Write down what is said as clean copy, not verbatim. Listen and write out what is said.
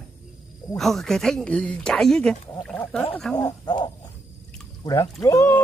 Thôi kìa, thấy chạy dưới kìa. Đó, không. Đó.